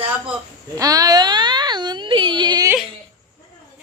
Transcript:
ఉంది.